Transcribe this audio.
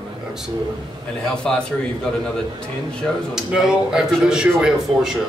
Absolutely. And how far through? You've got another 10 shows? Or No, after this show we have 4 shows.